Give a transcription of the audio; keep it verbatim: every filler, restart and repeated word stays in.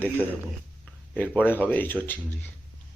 দেখতে থাকুন। এরপরে হবে এঁচোড় চিংড়ি।